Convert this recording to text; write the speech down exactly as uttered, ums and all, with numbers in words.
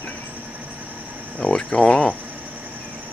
of what's going on.